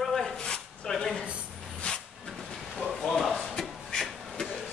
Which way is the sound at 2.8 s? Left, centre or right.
Centre.